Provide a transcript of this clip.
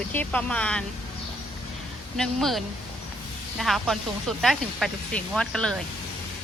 ที่ประมาณ 10,000นะคะผ่อนสูงสุดได้ถึง84งวดกันเลย